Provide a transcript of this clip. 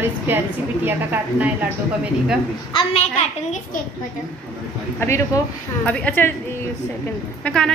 इस प्यारी सी बिटिया का काटना है, लाडो का, मेरी का। अब मैं काटूंगी इस केक को तो। अभी रुको। हाँ। अभी अच्छा एक सेकंड, मैं खाना।